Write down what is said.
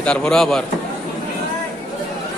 তারপরে আবার।